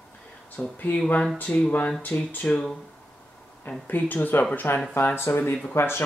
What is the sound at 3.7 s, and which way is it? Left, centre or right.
Speech, left.